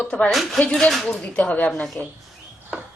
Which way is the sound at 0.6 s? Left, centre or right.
Centre.